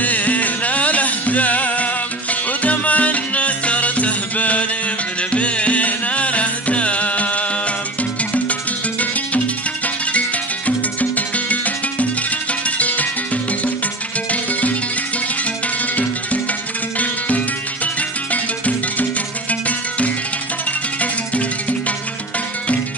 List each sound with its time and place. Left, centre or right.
0.0 s music: left
11.0 s music: left
18.3 s music: left
21.0 s music: left